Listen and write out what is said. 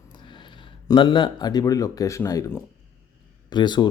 നല്ല അടിപൊളി ലൊക്കേഷനായിരുന്നു. പ്രിയ.